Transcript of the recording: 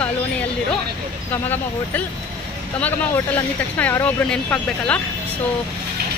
ಕಾಲೋನಿಯಲ್ಲಿರೋ ಘಮಘಮ hotel. ಘಮಘಮ hotel ಅಂದಿದ ತಕ್ಷಣ ಯಾರೋ ಒಬ್ರು ನೆನಪಾಗಬೇಕಲ್ಲ, ಸೊ.